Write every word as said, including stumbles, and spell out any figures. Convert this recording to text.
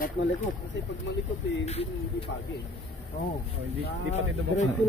At malikot. Kasi pag malikot eh, hindi, hindi pagi. Oo. Oh, hindi, hindi pati Diretso.